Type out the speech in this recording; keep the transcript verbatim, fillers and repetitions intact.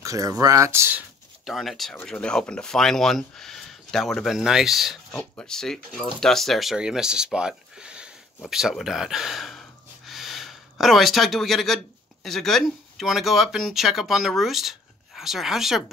Clear of rats. Darn it, I was really hoping to find one. That would have been nice. Oh, let's see. A little dust there, sir. You missed a spot. I'm upset with that. Otherwise, Tug, do we get a good... Is it good? Do you want to go up and check up on the roost? How's our, how's our